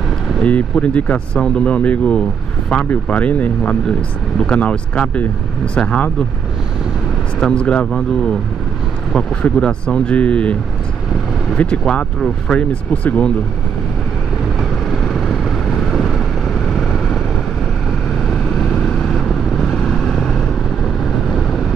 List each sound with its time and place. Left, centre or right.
0.4 s speech: centre
7.3 s speech: centre
14.6 s vehicle: centre
18.2 s vehicle: centre